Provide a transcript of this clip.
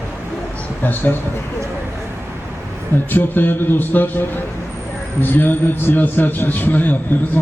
Başkanım. Evet, çok değerli dostlar, biz genelde siyasi açılış falan yapıyoruz.